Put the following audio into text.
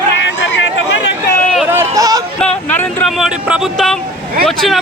నరేంద్ర మోడీ ప్రభుత్వం వచ్చిన.